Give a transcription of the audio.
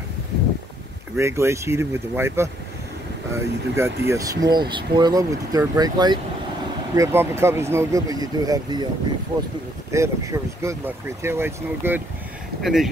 Rear glass heated with the wiper. You do got the small spoiler with the third brake light. Rear bumper cover is no good, but you do have the reinforcement with the pad. I'm sure it's good. Left rear taillight's no good. And as